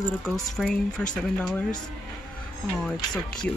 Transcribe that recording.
Little ghost frame for $7. Oh, it's so cute.